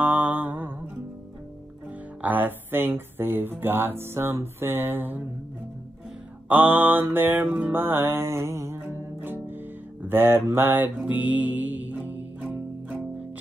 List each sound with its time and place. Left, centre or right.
0.0 s music: right
2.2 s speech: right
6.5 s mantra: right
10.0 s music: right